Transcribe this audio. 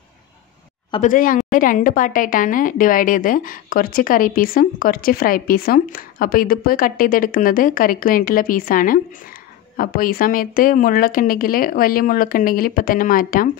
അപ്പോൾ ഇത് ഞങ്ങൾ രണ്ട് പാർട്ടായിട്ടാണ് ഡിവൈഡ് ചെയ്ത്, കുറച്ച് കറി പീസും കുറച്ച് ഫ്രൈ പീസും. അപ്പോൾ ഇതിപ്പോൾ കട്ട് ചെയ്തെടുക്കുന്നത് കറിക്ക് വേണ്ടിയിട്ടുള്ള പീസാണ്. അപ്പോൾ ഈ സമയത്ത് മുള്ളൊക്കെ ഉണ്ടെങ്കിൽ, വലിയ മുള്ളൊക്കെ ഉണ്ടെങ്കിൽ ഇപ്പം തന്നെ മാറ്റാം.